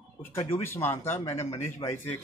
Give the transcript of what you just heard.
उसका जो भी सामान था मैंने मनीष भाई से।